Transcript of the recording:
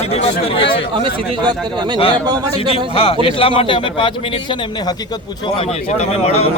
સીધી વાત કરીએ છીએ. અમે સીધી જ વાત કરીએ, અમે ન્યાય અપાવવા માટે જ બેઠા છીએ. સીધી હા, એટલા માટે અમે 5 મિનિટ છે ને એમને હકીકત પૂછવા માંગીએ છીએ. તમે મળો.